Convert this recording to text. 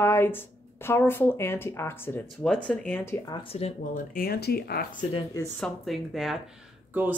Provides powerful antioxidants. What's an antioxidant? Well, an antioxidant is something that goes